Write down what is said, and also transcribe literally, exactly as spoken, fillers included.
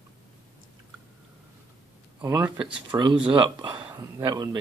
I wonder if it's froze up. That would be.